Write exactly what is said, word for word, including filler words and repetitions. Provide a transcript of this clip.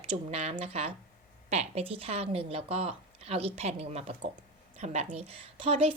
จุ่มน้ำนะคะ แปะไปที่ข้างหนึ่งแล้วก็เอาอีกแผ่นหนึ่งมาประกบทำแบบนี้ทอดด้วย